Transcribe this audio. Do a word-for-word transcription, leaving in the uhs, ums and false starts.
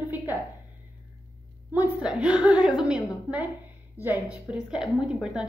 Fica muito estranho, resumindo, né? Gente, por isso que é muito importante.